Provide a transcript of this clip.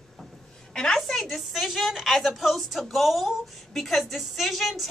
And I say decision as opposed to goal because decision